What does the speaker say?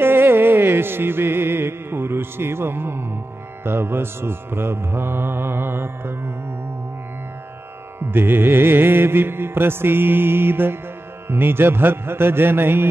ശിവേ കുരു ശിവം തവ സുപ്രഭാതം. ദേവി പ്രസീദ നിജഭക്തജനൈ.